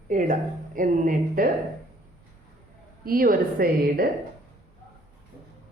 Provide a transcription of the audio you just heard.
ഇടാം. എന്നിട്ട് ഈ ഒരു സൈഡ്.